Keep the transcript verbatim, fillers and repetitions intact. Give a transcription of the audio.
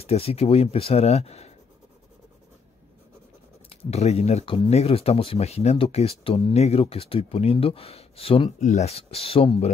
Así que voy a empezar a rellenar con negro. Estamos imaginando que esto negro que estoy poniendo son las sombras.